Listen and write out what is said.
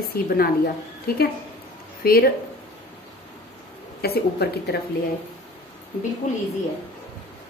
सी बना लिया, ठीक है। फिर ऐसे ऊपर की तरफ ले आए, बिल्कुल इजी है।